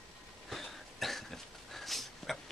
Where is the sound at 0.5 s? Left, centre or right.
Centre.